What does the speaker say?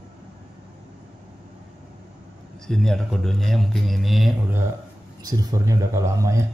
Sini ada kodenya ya, mungkin ini udah servernya udah lama ya.